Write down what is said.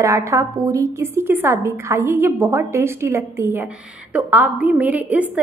पराठा, पूरी किसी के साथ भी खाइए, ये बहुत टेस्टी लगती है। तो आप भी मेरे इस